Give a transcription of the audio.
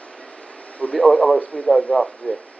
Will be our speed graph there.